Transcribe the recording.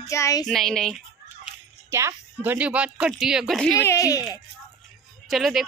नहीं नहीं, क्या गंदी बात करती है गधी बच्ची। चलो देखो।